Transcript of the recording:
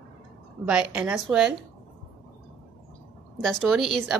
by Anna Sewell. The story is